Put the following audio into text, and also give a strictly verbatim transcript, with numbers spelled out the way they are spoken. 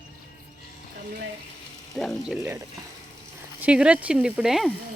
తెల్ల జిల్లేడు చిగురొచ్చింది ఇప్పుడే.